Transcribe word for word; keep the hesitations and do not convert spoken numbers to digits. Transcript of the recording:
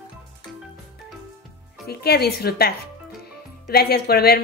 Así que a disfrutar. Gracias por ver.